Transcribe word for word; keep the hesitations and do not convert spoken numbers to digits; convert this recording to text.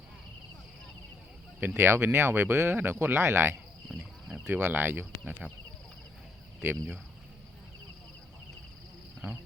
เป็นแถวเป็นแนวไปเบิดคนหลายหลายมื้อนี้นะครับถือว่าหลายอยู่นะครับ เต็มอยู่ เอา